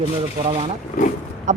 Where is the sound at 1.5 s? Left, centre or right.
Right.